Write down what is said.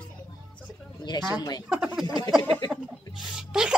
Hindi siya siomay.